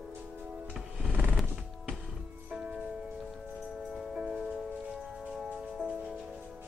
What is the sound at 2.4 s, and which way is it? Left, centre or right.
Music, centre.